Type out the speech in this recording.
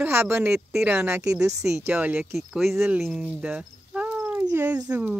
O rabanete tirando aqui do sítio, olha que coisa linda. Ai, Jesus.